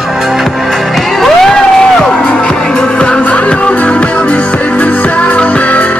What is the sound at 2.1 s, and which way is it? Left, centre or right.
Music, left.